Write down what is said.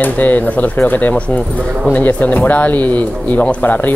Nosotros creo que tenemos una inyección de moral y vamos para arriba.